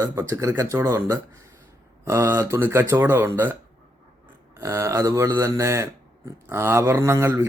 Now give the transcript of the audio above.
പച്ചക്കറി കച്ചവടമുണ്ട്, തുണിക്കച്ചവടമുണ്ട്, അതുപോലെ തന്നെ ആഭരണങ്ങൾ.